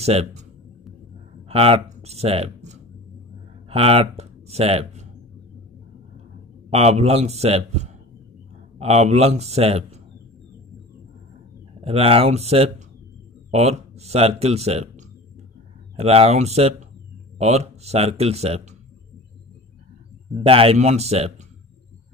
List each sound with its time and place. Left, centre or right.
0.0 s speech: right
1.5 s speech: right
6.7 s speech: right
11.8 s speech: right
20.4 s speech: right